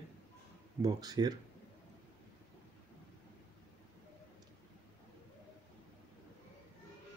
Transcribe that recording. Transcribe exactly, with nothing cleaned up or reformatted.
Box here.